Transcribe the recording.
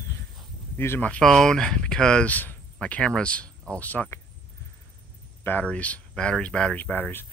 I'm using my phone because my cameras all suck. Batteries, batteries, batteries, batteries.